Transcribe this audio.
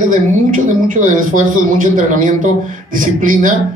De mucho, de mucho de esfuerzo, de mucho entrenamiento, disciplina.